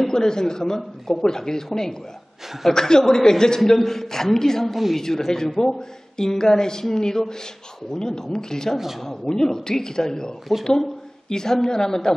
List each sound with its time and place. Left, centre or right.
0.0 s a man's voice: centre
8.7 s speech: centre
9.0 s a man's voice: centre